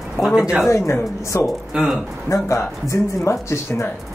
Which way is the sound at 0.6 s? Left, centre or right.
Left.